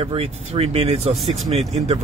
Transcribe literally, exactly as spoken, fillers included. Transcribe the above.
Every three minutes or six minute interval.